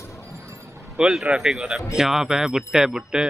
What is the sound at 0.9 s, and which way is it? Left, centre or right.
Speech, centre.